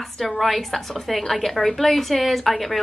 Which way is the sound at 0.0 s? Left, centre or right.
Centre.